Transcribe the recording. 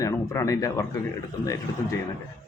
മൂപ്പരാണ് ഇതിന്റെ വർക്കൊക്കെ എടുക്കുന്നത്, ഏറ്റെടുക്കുകയും ചെയ്യുന്നതൊക്കെ.